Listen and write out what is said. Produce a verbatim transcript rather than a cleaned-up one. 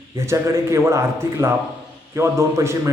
ह्याच्याकडे केवळ आर्थिक लाभ किंवा दोन पैसे मिळ.